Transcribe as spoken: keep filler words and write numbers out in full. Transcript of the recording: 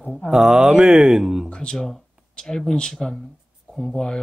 아멘. 그저 짧은 시간 공부하여.